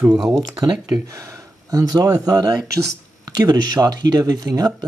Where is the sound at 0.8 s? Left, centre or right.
Right.